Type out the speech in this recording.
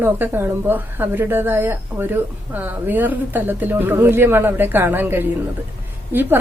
ഒക്കെ കാണുമ്പോൾ അവരുടേതായ ഒരു വേറൊരു തലത്തിലോട്ടുള്ള മൂല്യമാണ് അവിടെ കാണാൻ കഴിയുന്നത്. ഈ.